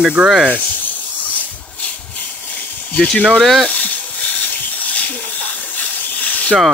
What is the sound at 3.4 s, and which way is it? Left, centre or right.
Speech, centre.